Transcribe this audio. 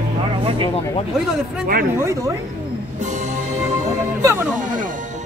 Oído de frente con el oído, ¿eh? ¡Vámonos!